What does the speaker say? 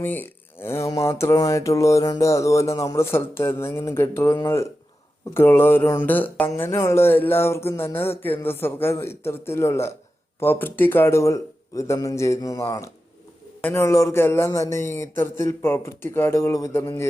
മാത്രമായിട്ടുള്ളവരുണ്ട്. അതുപോലെ നമ്മുടെ സ്ഥലത്ത് എന്തെങ്കിലും കെട്ടിടങ്ങൾ ഒക്കെ ഉള്ളവരുണ്ട്. അങ്ങനെയുള്ള എല്ലാവർക്കും തന്നെ കേന്ദ്ര സർക്കാർ ഇത്തരത്തിലുള്ള പ്രോപ്പർട്ടി കാർഡുകൾ വിതരണം ചെയ്യുന്നതാണ്. അങ്ങനെയുള്ളവർക്കെല്ലാം തന്നെ ഇത്തരത്തിൽ പ്രോപ്പർട്ടി കാർഡുകൾ വിതരണം.